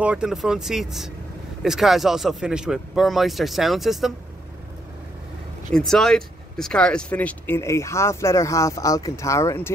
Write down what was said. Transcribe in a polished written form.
In the front seats. This car is also finished with Burmester sound system. Inside, this car is finished in a half leather, half Alcantara interior.